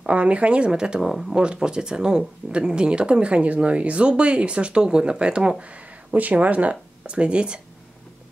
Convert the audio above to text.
Механизм от этого может портиться. Ну, да не только механизм, но и зубы, и все что угодно. Поэтому очень важно следить.